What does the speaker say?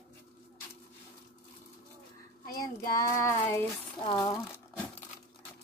Ayan guys. Oh.